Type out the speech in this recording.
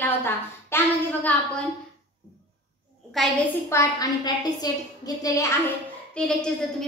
होता. त्यामध्ये बघा, आपण काही बेसिक पार्ट आणि प्रॅक्टिस सेट घेतलेले आहेत. ते लेक्चर जर तुम्ही